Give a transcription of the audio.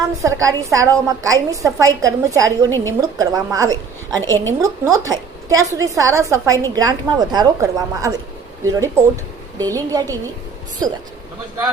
સરકારી શાળાઓમાં કાયમી સફાઈ કર્મચારીઓની નિમણૂક કરવામાં આવે અને એ નિમણૂક ન થાય ત્યાં સુધી શાળા સફાઈની ગ્રાન્ટમાં વધારો કરવામાં આવે. Bureau report, daily India TV, Surat. નમસ્કાર.